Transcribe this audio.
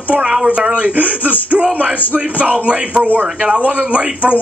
4 hours early to screw up my sleep so I'm late for work, and I wasn't late for